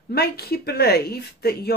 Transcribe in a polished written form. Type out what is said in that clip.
Make you believe that